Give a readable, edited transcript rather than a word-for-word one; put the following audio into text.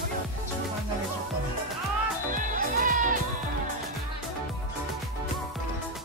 中盤がね、ちょっとね。